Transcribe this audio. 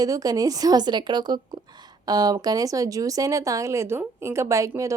కనీసం అసలు ఎక్కడ ఒక కనీసం జ్యూస్ అయినా తాగలేదు. ఇంకా బైక్ మీద.